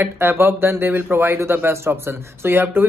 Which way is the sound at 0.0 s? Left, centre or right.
Right.